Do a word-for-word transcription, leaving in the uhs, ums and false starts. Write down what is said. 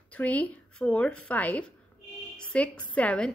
three, four, five, six, seven.